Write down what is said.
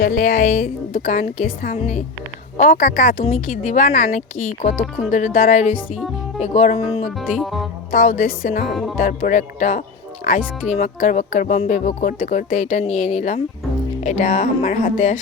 চলে আয়ে দোকান কে সামনে। ও কাকা, তুমি কি দিবা না নাকি? কতক্ষণ ধরে দাঁড়ায় রইছি এই গরমের মধ্যে, তাও দিচ্ছে না। আমি তারপর একটা আইসক্রিম আক্কার বাক্কার বম্বে করতে করতে এটা নিয়ে নিলাম। এটা আমার হাতে।